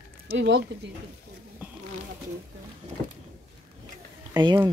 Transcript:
Uy, wag dito. Ayun.